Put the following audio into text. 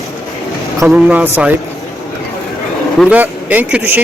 Kalınlığa sahip. Burada en kötü şey.